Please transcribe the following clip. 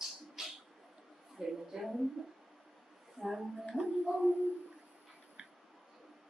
Ladies and gentlemen.